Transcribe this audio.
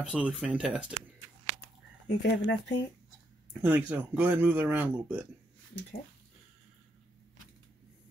Absolutely fantastic. Think I have enough paint? I think so. Go ahead and move that around a little bit. Okay.